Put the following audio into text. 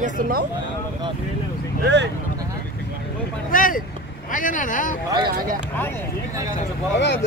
చేస్తున్నావు?